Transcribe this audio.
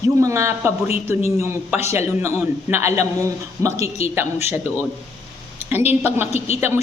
Yung mga paborito ninyong pasyalon noon na alam mong makikita mo siya doon. And then pag makikita mo